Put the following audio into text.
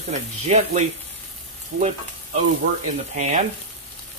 Just going to gently flip over in the pan.